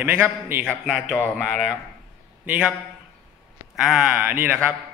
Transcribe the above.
ห็นไหมครับนี่ครับหน้าจอมาแล้ว นี่ครับ นี่แหละครับ